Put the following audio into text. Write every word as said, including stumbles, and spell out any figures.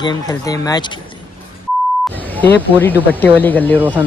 Game खेलते हैं, match खेलते हैं। ये पूरी दुपट्टे वाली गली रोशन।